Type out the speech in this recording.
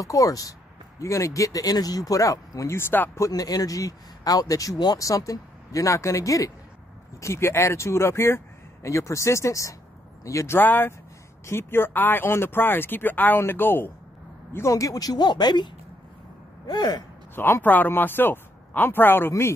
Of course, you're going to get the energy you put out. When you stop putting the energy out that you want something, you're not going to get it. You keep your attitude up here and your persistence and your drive. Keep your eye on the prize. Keep your eye on the goal. You're going to get what you want, baby. Yeah. So I'm proud of myself. I'm proud of me.